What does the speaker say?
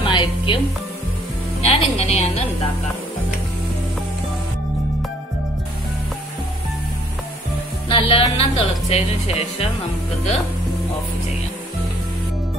ആയിരിക്കും. ഞാൻ ഇങ്ങനെയാണ് ഉണ്ടാക്കാറുള്ളത്. നല്ലവണ്ണം തിളച്ചതിന് ശേഷം നമുക്കിത് ഓഫ് ചെയ്യാം.